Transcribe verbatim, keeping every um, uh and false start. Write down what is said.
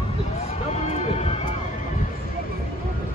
The Discovery River.